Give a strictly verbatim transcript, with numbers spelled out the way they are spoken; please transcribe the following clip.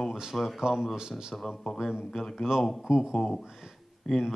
V svojo kamro sem se, vam povem, grgral, kuhal in.